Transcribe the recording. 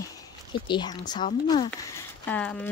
Cái chị hàng xóm.